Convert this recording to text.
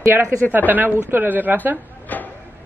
Y ahora es que se está tan a gusto en la terraza.